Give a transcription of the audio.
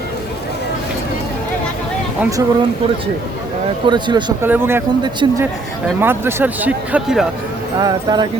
অংশগ্রহণ করেছিল সকালে। এবং এখন দেখছেন যে মাদ্রাসার শিক্ষার্থীরা তারা কিন্তু।